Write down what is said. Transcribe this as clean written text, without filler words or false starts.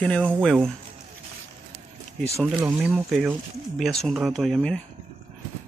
Tiene dos huevos y son de los mismos que yo vi hace un rato allá, mire.